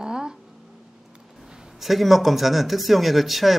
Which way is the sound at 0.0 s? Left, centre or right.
Centre.